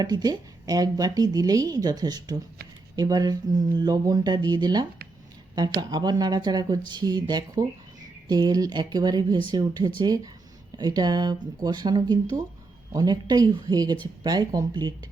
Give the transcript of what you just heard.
বাটিতে এক বাটি দিলেই যথেষ্ট। এবার লবণটা দিয়ে দিলাম। তারপর আবার নাড়াচাড়া করছি। দেখো তেল একেবারে ভেসে উঠেছে। এটা কষানো কিন্তু অনেকটাই হয়ে গেছে, প্রায় কমপ্লিট।